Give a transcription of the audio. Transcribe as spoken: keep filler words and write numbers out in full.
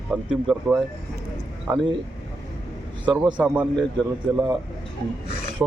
अंतिम करतो आहे आणि सर्वसामान्य जनतेला.